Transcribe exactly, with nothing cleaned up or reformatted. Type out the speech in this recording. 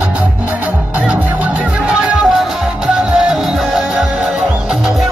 Moyo wangu.